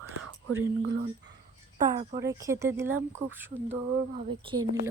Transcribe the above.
হরিণগুলো। তারপরে খেতে দিলাম, খুব সুন্দরভাবে খেয়ে নিল।